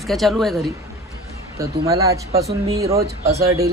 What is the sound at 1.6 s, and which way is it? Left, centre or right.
Speech, centre.